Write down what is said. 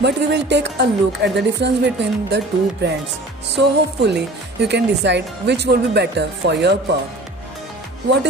But we will take a look at the difference between the two brands. So hopefully you can decide which will be better for your pup. What